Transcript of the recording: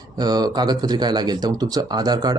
कागदपत्रे काय लागेल? तर मग तुमचं आधार कार्ड.